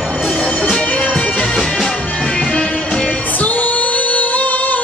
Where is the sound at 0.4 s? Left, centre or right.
Centre.